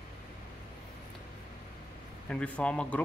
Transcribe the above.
And we form a group.